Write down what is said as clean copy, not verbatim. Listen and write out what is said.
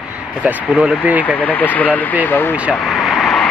Dekat 10 lebih, kadang-kadang pukul 11 lebih baru isyak.